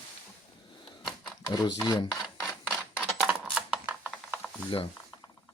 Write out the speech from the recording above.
Роз'єм для